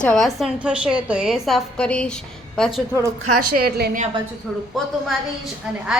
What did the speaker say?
વાસણ થશે તો એ સાફ કરીશ, પાછું થોડુંક ખાશે એટલે ત્યાં પાછું થોડુંક પોતું મારીશ અને આ.